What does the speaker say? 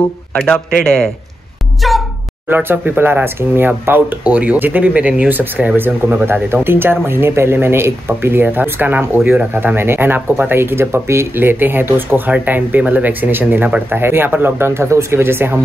Adopted है। Lots of people are asking me about Oreo. जितने भी मेरे न्यू सब्सक्राइबर्स हैं उनको मैं बता देता हूँ, 3-4 महीने पहले मैंने एक पपी लिया था, उसका नाम ओरियो रखा था मैंने। एंड आपको पता ही है कि जब पपी लेते हैं तो उसको हर टाइम पे मतलब वैक्सीनेशन देना पड़ता है। तो यहाँ पर लॉकडाउन था तो उसकी वजह से हम